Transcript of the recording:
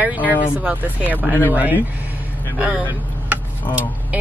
Very nervous about this hair, by the way. And Oh.